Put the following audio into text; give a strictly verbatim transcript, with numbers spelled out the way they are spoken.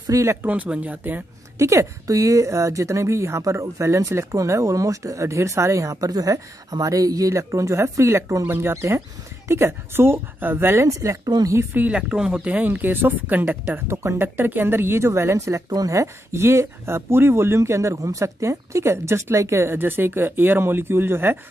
Free electrons बन जाते हैं, ठीक है। तो ये जितने भी यहाँ पर वैलेंस इलेक्ट्रॉन है, ऑलमोस्ट ढेर सारे यहाँ पर जो है हमारे ये इलेक्ट्रॉन जो है फ्री इलेक्ट्रॉन बन जाते हैं, ठीक है। सो वैलेंस इलेक्ट्रॉन ही फ्री इलेक्ट्रॉन होते हैं in case of conductor. तो कंडक्टर के अंदर ये जो वैलेंस इलेक्ट्रॉन है ये पूरी वॉल्यूम के अंदर घूम सकते हैं, ठीक है। जस्ट लाइक जैसे एक एयर मॉलिक्यूल जो है।